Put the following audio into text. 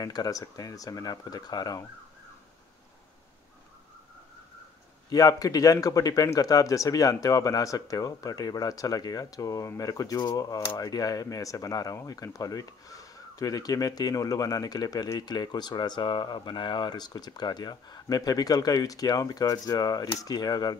करा सकते हैं, जैसे मैंने आपको दिखा रहा हूँ। ये आपके डिज़ाइन के ऊपर डिपेंड करता है, आप जैसे भी जानते हो आप बना सकते हो, बट ये बड़ा अच्छा लगेगा। जो मेरे को जो आइडिया है मैं ऐसे बना रहा हूँ, you can follow it. तो ये देखिए मैं 3 उल्लू बनाने के लिए पहले ही क्ले को थोड़ा सा बनाया और इसको चिपका दिया। मैं फेविकॉल का यूज किया हूँ because risky है, अगर।